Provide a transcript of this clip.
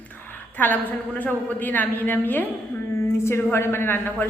থালা বাসনগুলো সব উপর দিয়ে নামিয়ে নামিয়ে নিচের ঘরে মানে রান্নাঘরে।